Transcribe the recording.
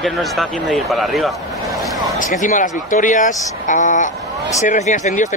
Que nos está haciendo ir para arriba. Es que encima las victorias, a ser recién ascendidos.